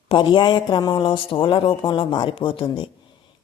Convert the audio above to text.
పర్యాయ క్రమంలో స్థూల రూపంలో మారిపోతుంది.